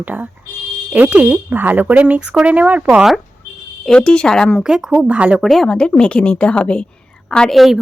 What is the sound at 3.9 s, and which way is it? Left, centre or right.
Speech, centre.